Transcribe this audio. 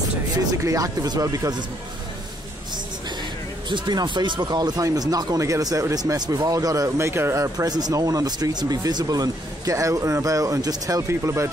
Physically active as well, because it's just being on Facebook all the time is not going to get us out of this mess. We've all got to make our presence known on the streets and be visible and get out and about and just tell people about.